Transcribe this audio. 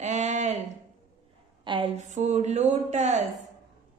L. L for lotus.